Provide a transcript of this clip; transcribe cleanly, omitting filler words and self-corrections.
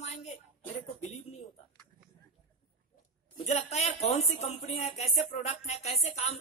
कमाएंगे, मेरे को बिलीव नहीं होता। मुझे लगता है यार कौन सी कंपनी है, कैसे प्रोडक्ट है, कैसे काम।